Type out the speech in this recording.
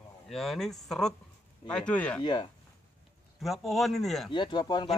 Ya, ini serut Pak Edo ya? Iya. Dua pohon ini ya? Iya, dua pohon, Pak.